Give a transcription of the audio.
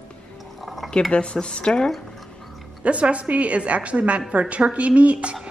Give this a stir. This recipe is actually meant for turkey meat.